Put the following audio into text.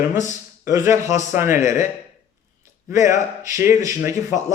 Özel hastanelere veya şehir dışındaki farklı